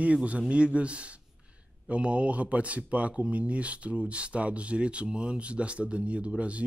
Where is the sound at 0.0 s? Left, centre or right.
Right.